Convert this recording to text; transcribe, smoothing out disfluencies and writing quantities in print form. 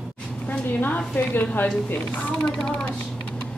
Brenda, you're not very good at hiding things. Oh my gosh.